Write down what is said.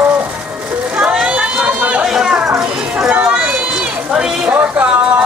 か。